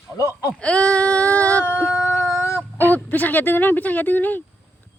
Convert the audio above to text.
เอาละเอา เออโอ้พี่ชักอย่าดึงแรงพี่ชักอย่าดึงแรง